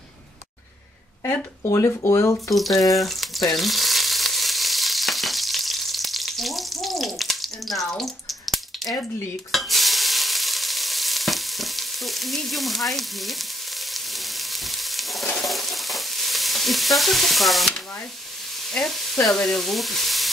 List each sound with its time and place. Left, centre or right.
1.7 s speech: left
2.5 s frying: centre
9.5 s stir: centre
18.7 s speech: centre
19.2 s frying: centre